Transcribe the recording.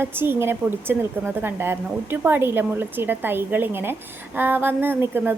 ഇങ്ങനെ പൊടിച്ച് നിൽക്കുന്നത് കണ്ടായിരുന്നു. ഒരുപാട് ഇലമുളച്ചിയുടെ തൈകളിങ്ങനെ വന്ന് നിൽക്കുന്നത്.